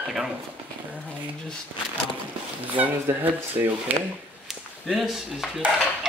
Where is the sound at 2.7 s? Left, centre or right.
Right.